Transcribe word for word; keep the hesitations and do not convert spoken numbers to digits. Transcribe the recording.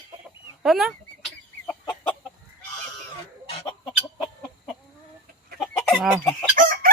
എന്നാ. ആ.